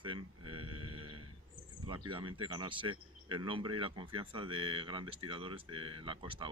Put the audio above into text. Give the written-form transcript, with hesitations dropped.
Rápidamente ganarse el nombre y la confianza de grandes tiradores de la costa.